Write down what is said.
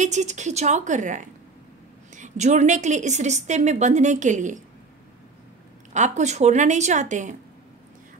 ये चीज खिंचाव कर रहा है जुड़ने के लिए, इस रिश्ते में बंधने के लिए। आपको छोड़ना नहीं चाहते हैं।